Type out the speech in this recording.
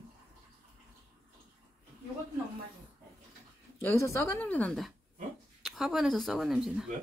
요거트는 엄마 줘. 여기서 썩은 냄새 난다. 응? 화분에서 썩은 냄새 나. 왜?